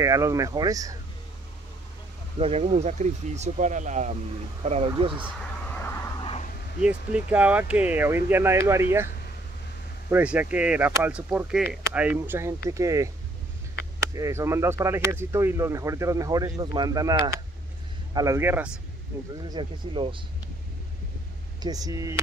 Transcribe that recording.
A los mejores lo hacían como un sacrificio para los dioses. Y explicaba que hoy en día nadie lo haría, pero decía que era falso porque hay mucha gente que son mandados para el ejército y los mejores de los mejores los mandan a las guerras. Entonces decía que si